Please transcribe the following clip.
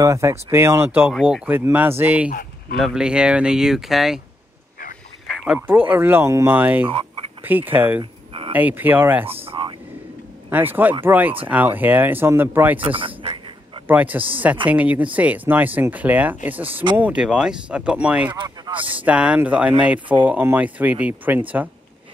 FXB on a dog walk with Mazzy. Lovely here in the UK. I brought along my Pico APRS. Now it's quite bright out here and it's on the brightest setting, and you can see it's nice and clear. It's a small device. I've got my stand that I made for on my 3D printer.